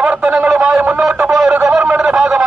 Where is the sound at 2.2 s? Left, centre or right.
Centre.